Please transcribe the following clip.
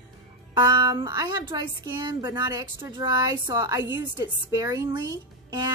I have dry skin, but not extra dry, so I used it sparingly.